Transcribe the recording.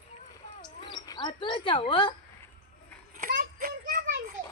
ಅತು ಚಾವು.